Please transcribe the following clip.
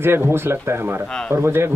जय घोष लगता है हमारा, और वो जय।